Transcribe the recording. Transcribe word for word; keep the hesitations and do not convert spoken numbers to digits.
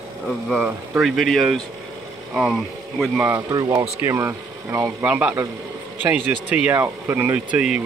Of uh, three videos um, with my through wall skimmer and all. But I'm about to change this T out, put a new T.